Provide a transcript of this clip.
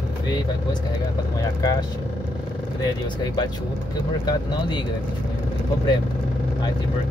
Ver, vai depois carregar para não molhar a caixa. Que nem ali eu carreguei de chuva porque o mercado não liga, né? Tem problema. Aí tem mercado.